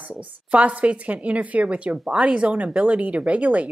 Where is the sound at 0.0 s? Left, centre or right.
Right.